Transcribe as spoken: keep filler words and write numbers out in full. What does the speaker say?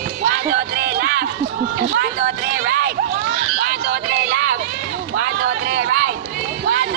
One, two, three, left. One, two, three, right. One, two, three, left. One, two, three, right. One,